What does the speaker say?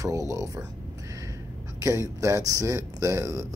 Over. Okay, that's it.